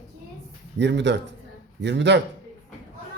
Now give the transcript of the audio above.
24. 24.